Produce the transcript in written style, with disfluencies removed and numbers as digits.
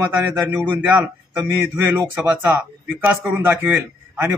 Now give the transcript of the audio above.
मताने जर निवडून द्याल तर मी धुळे लोकसभाचा विकास करून दाखवेल आणि.